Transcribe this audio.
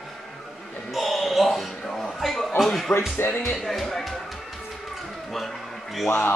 Oh, he's break standing it? 1, 2. Wow.